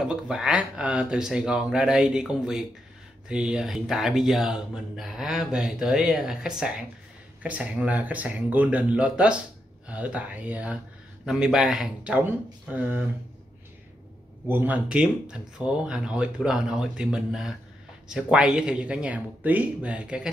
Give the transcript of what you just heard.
Vất vả từ Sài Gòn ra đây đi công việc thì hiện tại bây giờ mình đã về tới khách sạn. Khách sạn là khách sạn Golden Lotus ở tại 53 Hàng Trống, quận Hoàn Kiếm, thành phố Hà Nội, thủ đô Hà Nội. Thì mình sẽ quay giới thiệu cho cả nhà một tí về cái khách.